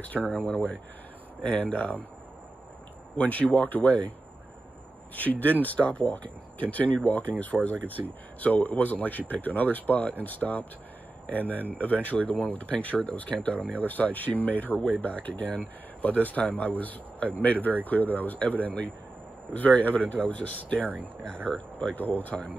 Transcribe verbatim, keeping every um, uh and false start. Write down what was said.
Turned around and went away. And um, when she walked away, she didn't stop walking, continued walking as far as I could see. So it wasn't like she picked another spot and stopped. And then eventually the one with the pink shirt that was camped out on the other side, she made her way back again. But this time I was, I made it very clear that I was evidently, it was very evident that I was just staring at her like the whole time.